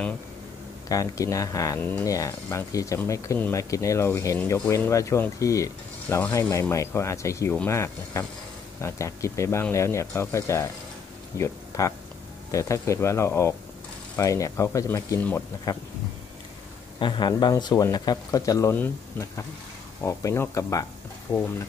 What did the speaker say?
การกินอาหารเนี่ยบางทีจะไม่ขึ้นมากินให้เราเห็นยกเว้นว่าช่วงที่เราให้ใหม่ๆเขาอาจจะหิวมากนะครับ หลังจากกินไปบ้างแล้วเนี่ยเขาก็จะ หยุดพักแต่ถ้าเกิดว่าเราออก ไปเนี่ยเขาก็จะมากินหมดนะครับ อาหารบางส่วนนะครับก็จะล้นนะครับ ออกไปนอกกระบะโฟมนะ